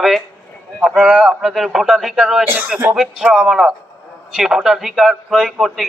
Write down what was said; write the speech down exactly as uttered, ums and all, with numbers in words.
আপনারা আপনাদের ভোটাধিকার রয়েছে একটি পবিত্র আমানত, সেই ভোটাধিকার প্রয়োগ করতে।